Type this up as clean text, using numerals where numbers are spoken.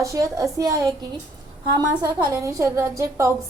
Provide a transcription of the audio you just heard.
खासियत अशी आहे की हा मासा खाल्ल्याने शरीरात जे टॉक्सिन.